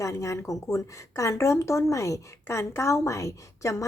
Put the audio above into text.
การงานของคุณ การเริ่มต้นใหม่ การก้าวใหม่จะ